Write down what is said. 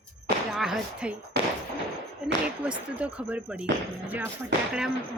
રાહત થઈ. અને એક વસ્તુ તો ખબર પડી ગઈ મને, જો આ ફટાકડા.